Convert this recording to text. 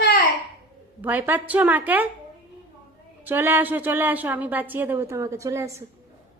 ভয় পাচ্ছ মাকে? চলে আসো, চলে আসো, আমি বাঁচিয়ে দেবো তোমাকে, চলে আসো।